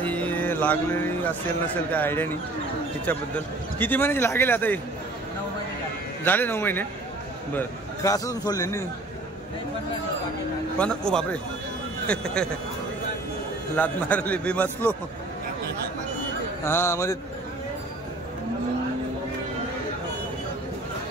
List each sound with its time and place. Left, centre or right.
0.0 s music: centre
1.9 s a man's voice: centre
6.2 s a man's voice: centre
10.8 s a man's voice: centre
12.4 s a man's voice: centre
13.7 s a man's voice: centre
16.6 s a man's voice: centre